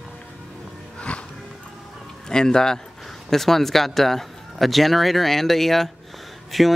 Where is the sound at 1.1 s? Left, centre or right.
Left.